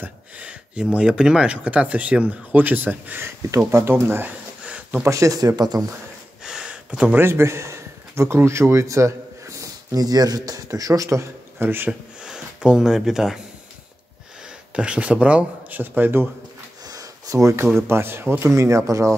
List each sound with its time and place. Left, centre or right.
0.0 s speech: centre
3.4 s speech: right; by 5.0 s centre
5.0 s speech: right
6.4 s a sound: centre
7.2 s a man's voice: right
11.5 s speech: right
12.2 s speech: centre
14.8 s speech: centre
16.8 s a sound: right
17.7 s speech: right
18.5 s speech: right